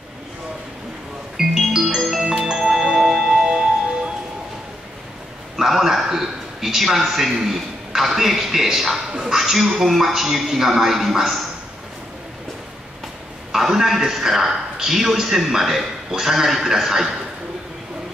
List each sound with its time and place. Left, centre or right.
1.3 s music: centre
2.3 s music: centre
2.6 s music: centre
3.3 s music: right
5.6 s a man's voice: centre
13.5 s a man's voice: centre